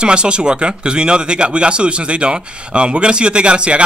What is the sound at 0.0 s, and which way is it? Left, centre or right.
A man's voice, right.